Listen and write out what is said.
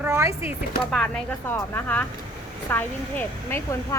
140 กว่าบาทในกระสอบนะคะ สายวินเทจไม่ควรพลาด